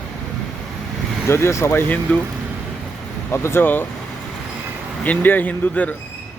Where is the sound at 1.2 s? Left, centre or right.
Left.